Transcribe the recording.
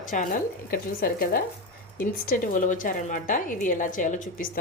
Channel. ఇక్కడ చూసారు కదా, ఇన్స్టెంట్ ఉలవచారు అనమాట. ఇది ఎలా చేయాలో చూపిస్తాను.